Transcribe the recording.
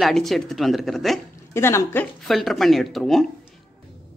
அடித்து எடுத்துகிட்டு வந்திருக்கிறது. இதை நமக்கு ஃபில்டர் பண்ணி எடுத்துருவோம்.